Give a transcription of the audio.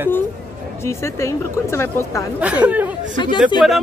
De setembro, quando você vai postar? Não sei. Mas dia Depois da